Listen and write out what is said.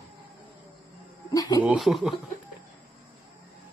お。